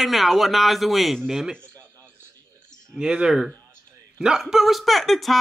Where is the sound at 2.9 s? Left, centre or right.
Centre.